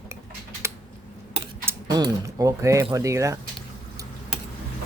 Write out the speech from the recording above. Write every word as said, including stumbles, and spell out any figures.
อืม โอเค พอดีแล้ว